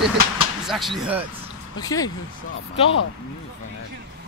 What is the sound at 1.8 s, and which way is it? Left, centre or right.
Speech, centre.